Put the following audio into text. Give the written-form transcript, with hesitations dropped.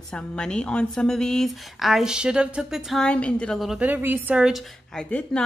Some money on some of these. I should have took the time and did a little bit of research. I did not.